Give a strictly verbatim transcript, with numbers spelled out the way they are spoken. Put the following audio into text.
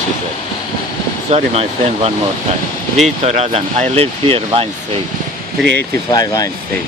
She said. Sorry, my friend, one more time. Vito Radan, I live here, Vine Street, three eighty-five Vine Street.